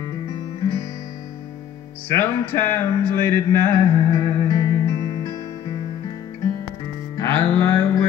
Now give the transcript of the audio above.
Sometimes late at night, I lie awake.